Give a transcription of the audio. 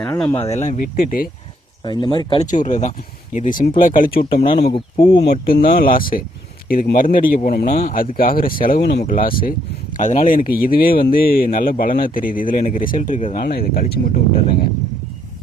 அதனால் நம்ம அதெல்லாம் விட்டுட்டு இந்த மாதிரி கழிச்சு விட்றது தான். இது சிம்பிளாக கழிச்சு விட்டோம்னா நமக்கு பூ மட்டும்தான் லாஸு. இதுக்கு மருந்தடிக்க போனோம்னா அதுக்கு ஆகிற செலவும் நமக்கு லாஸு. அதனால் எனக்கு இதுவே வந்து நல்ல பலனாக தெரியுது. இதில் எனக்கு ரிசல்ட் இருக்கிறதுனால நான் இதை கழிச்சு மட்டும் விட்டுறேங்க.